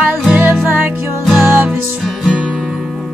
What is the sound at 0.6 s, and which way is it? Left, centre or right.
Music, right.